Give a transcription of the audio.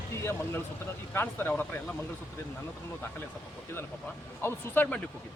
ಮಂಗಳಸೂತ್ರ ಈಗ ಕಾಣಿಸ್ತಾರೆ ಅವ್ರ ಹತ್ರ ಎಲ್ಲ ಮಂಗಳಸೂತ್ರ. ನನ್ನ ಹತ್ರನೂ ದಾಖಲೆ ಸ್ವಲ್ಪ ಕೊಟ್ಟಿದ್ದಾನೆ ಪಾಪ. ಅವ್ನು ಸುಸೈಡ್ ಮಾಡ್ಲಿಕ್ಕೆ ಹೋಗಿದ್ದ.